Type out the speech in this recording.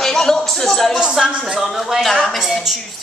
It looks as though Sam's on her way out No, I missed the Tuesday.